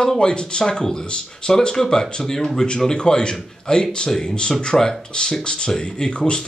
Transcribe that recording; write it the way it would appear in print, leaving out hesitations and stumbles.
Another way to tackle this, so let's go back to the original equation. 18 subtract 6t equals